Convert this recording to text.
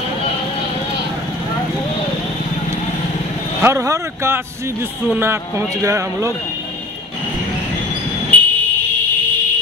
हर हर काशी विश्वनाथ पहुंच गए हम लोग।